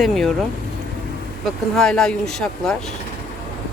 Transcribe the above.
İstemiyorum. Bakın hala yumuşaklar.